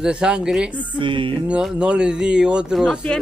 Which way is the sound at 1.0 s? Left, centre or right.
Centre.